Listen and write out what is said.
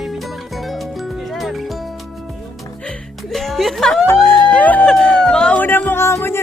Baka una mukha mo niya.